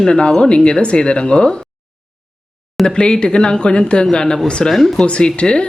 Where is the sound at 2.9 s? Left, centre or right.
Centre.